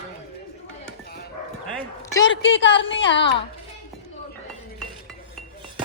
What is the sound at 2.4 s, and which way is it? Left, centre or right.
A woman's voice, left.